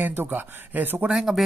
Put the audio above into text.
辺とか、そこら辺が